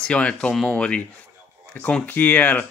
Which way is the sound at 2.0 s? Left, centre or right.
Left.